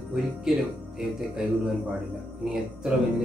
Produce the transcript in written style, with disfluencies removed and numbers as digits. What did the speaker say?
ഒരിക്കലും ദൈവത്തെ കൈവിടുവാൻ പാടില്ല. ഇനി എത്ര വലിയ